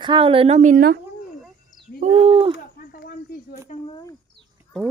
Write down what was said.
ข้าวเลยเนาะมินเนาะ อู้ ดอกทานตะวันที่สวยจังเลย โอ้